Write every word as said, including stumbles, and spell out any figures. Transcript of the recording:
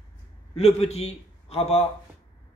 Le petit rabat.